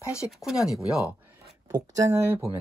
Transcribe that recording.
89년이고요. 복장을 보면.